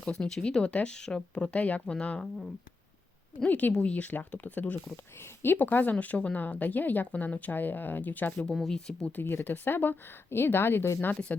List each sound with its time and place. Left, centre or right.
0.0 s speech: centre
1.5 s speech: left
1.9 s speech: centre
3.4 s speech: left
5.2 s speech: left
8.7 s speech: centre
9.1 s speech: left
11.1 s speech: left